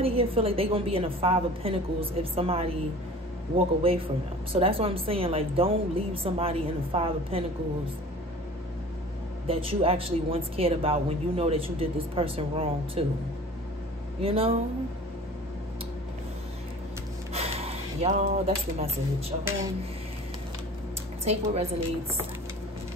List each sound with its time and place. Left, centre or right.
0.0 s a woman's voice: centre
9.5 s a woman's voice: centre
14.2 s a woman's voice: centre
17.3 s a woman's voice: centre
21.2 s a woman's voice: right